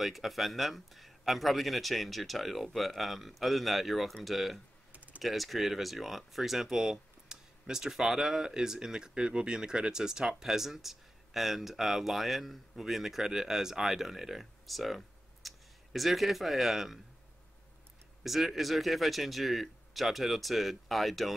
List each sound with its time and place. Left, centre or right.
0.0 s speech: centre
4.9 s typing: right
5.2 s speech: centre
18.2 s speech: centre